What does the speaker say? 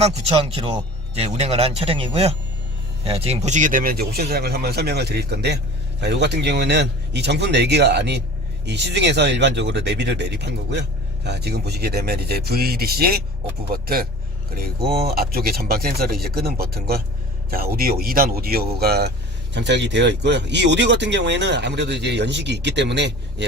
9,000km 이제 운행을 한 차량이고요. 예, 지금 보시게 되면 이제 옵션 사양을 한번 설명을 드릴 건데요. 자, 요 같은 경우에는 이 정품 내비가 아닌 이 시중에서 일반적으로 내비를 매립한 거고요. 자, 지금 보시게 되면 이제 VDC off 버튼, 그리고 앞쪽에 전방 센서를 이제 끄는 버튼과, 자, 오디오 2단 오디오가 장착이 되어 있고요. 이 오디오 같은 경우에는 아무래도 이제 연식이 있기 때문에